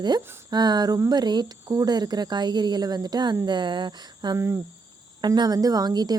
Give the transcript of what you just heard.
ரொம்ப ரேட் கூட இருக்கிற காய்கறிகளை வந்துட்டு அந்த அண்ணா வந்து வாங்கிட்டே.